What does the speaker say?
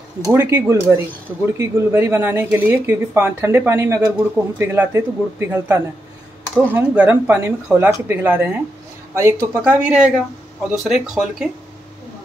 गुड़ की गुलबरी। तो गुड़ की गुलबरी बनाने के लिए, क्योंकि ठंडे पानी में अगर गुड़ को हम पिघलाते तो गुड़ पिघलता नहीं, तो हम गर्म पानी में खौला के पिघला रहे हैं। और एक तो पका भी रहेगा और दूसरे खौल के।